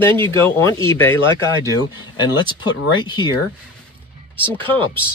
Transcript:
Then you go on eBay like I do, and let's put right here some comps.